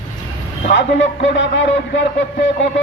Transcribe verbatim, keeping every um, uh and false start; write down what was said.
সাত লক্ষ টাকা রোজগার করতে কত?